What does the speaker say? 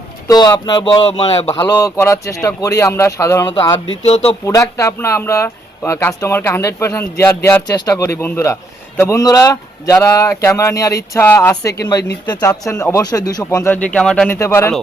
তো আপনার বড় মানে ভালো করার চেষ্টা করি আমরা সাধারণত। আর দ্বিতীয়ত প্রোডাক্টটা আপনার আমরা কাস্টমারকে 100% দেওয়ার চেষ্টা করি বন্ধুরা। তো বন্ধুরা, যারা ক্যামেরা নেওয়ার ইচ্ছা আছে কিংবা নিতে চাচ্ছেন, অবশ্যই 250 ডি ক্যামেরাটা নিতে পারেন।